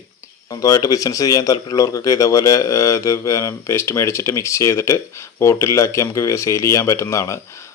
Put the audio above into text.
സ്വന്തമായിട്ട് ബിസിനസ് ചെയ്യാൻ താല്പര്യമുള്ളവർക്കൊക്കെ ഇതേപോലെ ഇത് പേസ്റ്റ് മേടിച്ചിട്ട് മിക്സ് ചെയ്തിട്ട് ബോട്ടിലാക്കി നമുക്ക് സെയിൽ ചെയ്യാൻ പറ്റുന്നതാണ്.